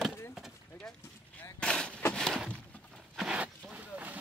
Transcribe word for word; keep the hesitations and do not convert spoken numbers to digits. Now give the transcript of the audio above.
দিন।